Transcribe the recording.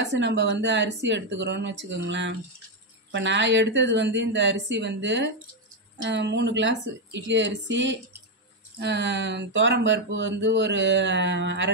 நம்ம வந்து அரிசி எடுத்துக்கிறோன்னு வச்சுக்கோங்களேன். இப்போ நான் எடுத்தது வந்து இந்த அரிசி வந்து 3 கிளாஸ் இட்லி அரிசி, துவரம்பருப்பு வந்து ஒரு அரை.